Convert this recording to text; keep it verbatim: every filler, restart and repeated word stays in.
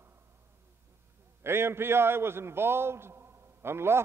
A M P I was involved unlawfully.